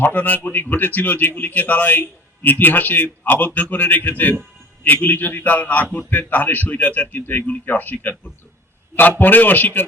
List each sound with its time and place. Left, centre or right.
0.0 s a man's voice: left